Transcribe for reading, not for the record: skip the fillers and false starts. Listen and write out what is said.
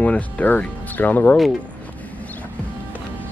When it's dirty. Let's get on the road.